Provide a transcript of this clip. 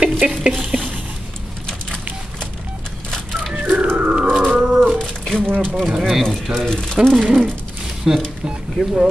Give her a banana. Got Nanny's toes. Give her a